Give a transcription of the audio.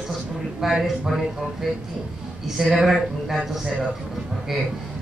Estos tulipanes, ponen confeti y celebran con cantos eróticos, porque